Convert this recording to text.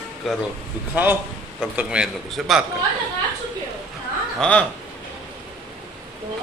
करो, दिखाओ, तब तक मैं इन लोगों से बात करता हूँ। हाँ।